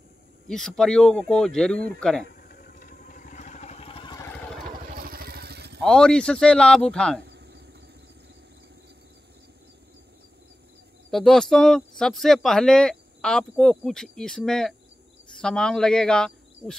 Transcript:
इस प्रयोग को जरूर करें और इससे लाभ उठाएं। तो दोस्तों, सबसे पहले आपको कुछ इसमें सामान लगेगा। उस